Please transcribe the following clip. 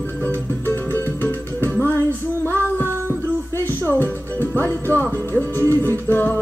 Mas um malandro fechou o paletó, eu tive dó.